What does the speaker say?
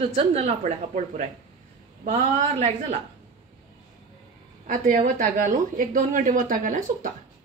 चंद जाला पळय हापळ पुराय बार लायक जाला. आतां ह्या वताक घालून 1-2 घंटे वताक घाल्यार सुकता.